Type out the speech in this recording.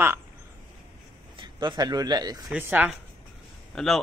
Tôi phải lùi lại phía xa. Ở đâu?